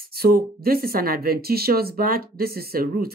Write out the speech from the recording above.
So this is an adventitious bud. This is a root.